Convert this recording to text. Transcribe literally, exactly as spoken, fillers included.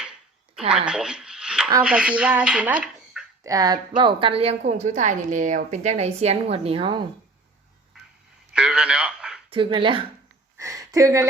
ค่ะ หวยผม เอากะสิว่าสิมาเอ่อเว้ากันเรื่องโค้งสุดท้ายนี่แล้ว เป็นจังไดเซียนงวดนี้เฮา ซื้อกันเนี้ย ถึกนั่นแล้ว ถึกนั่น